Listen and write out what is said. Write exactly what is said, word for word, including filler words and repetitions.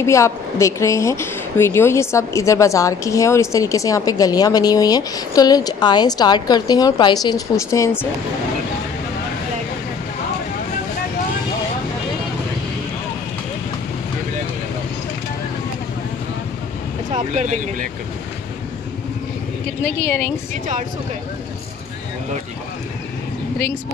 भी आप देख रहे हैं वीडियो, ये सब इधर बाज़ार की है और इस तरीके से यहाँ पे गलियाँ बनी हुई हैं। तो आए स्टार्ट करते हैं और प्राइस रेंज पूछते हैं इनसे। अच्छा, आप कर देंगे। ब्लैक कर। कितने की है रिंग्स? ये चार सौ का है। रिंग्स।